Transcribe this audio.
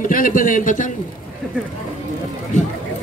Atrás le pueden empatar.